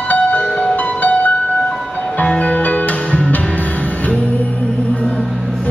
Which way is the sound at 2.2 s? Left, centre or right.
Left.